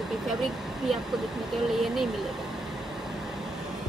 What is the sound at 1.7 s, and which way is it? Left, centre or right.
Speech, centre.